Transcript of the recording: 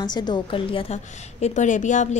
से 2 कर लिया था। ये बड़े भी आप ले।